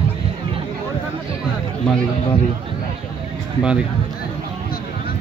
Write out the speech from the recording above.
বাঁদিকে বাঁদিকে বাঁদিকে।